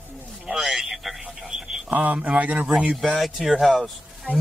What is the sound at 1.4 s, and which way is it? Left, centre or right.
Radio, centre.